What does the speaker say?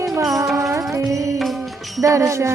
वाटे दर्शन.